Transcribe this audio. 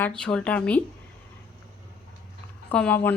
আর ঝোলটা আমি কমাবো না।